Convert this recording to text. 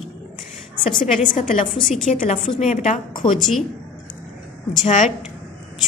सबसे पहले इसका तलफ़्फ़ुज़ सीखिए। तलफ़्फ़ुज़ में है बेटा खोजी, झट।